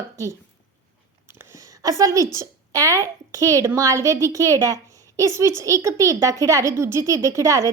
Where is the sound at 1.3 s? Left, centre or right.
Right.